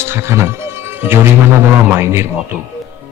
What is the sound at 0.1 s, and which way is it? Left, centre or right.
Music, right.